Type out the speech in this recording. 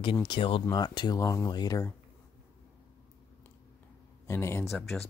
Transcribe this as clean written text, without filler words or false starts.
Getting killed not too long later. And it ends up just